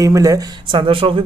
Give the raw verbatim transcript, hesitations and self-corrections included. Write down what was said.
ഗെയിമിൽ സന്തോഷ് ട്രോഫി.